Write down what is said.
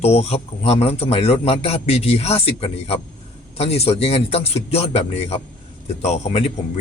ตัวครับกับความล้ำสมัยรถ Mazda BT 50คันนี้ครับ ท่านที่สนใจงานติดตั้งสุดยอดแบบนี้ครับ ติดต่อเข้ามาที่ผม